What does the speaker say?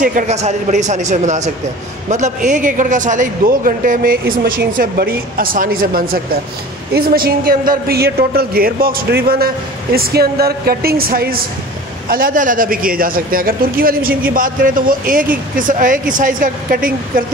एकड़ का साइलेज बड़ी आसानी से बना सकते हैं। मतलब 1 एकड़ का साइलेज 2 घंटे में इस मशीन से बड़ी आसानी से बन सकता है। इस मशीन के अंदर भी ये total gear box driven है। इसके अंदर कटिंग साइज़ अलग अलग भी किए जा सकते हैं। अगर तुर्की वाली मशीन की बात करें तो वो एक ही साइज़ का कटिंग करते।